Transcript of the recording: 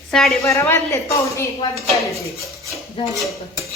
12:30 वाजलेत, 12:45 वाजत आले ते. झालं होतं.